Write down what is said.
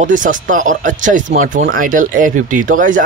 बहुत ही सस्ता और अच्छा smartphone itel A50। तो गाइज।